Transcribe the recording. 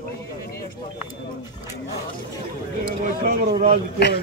Nemoj kameru raditi.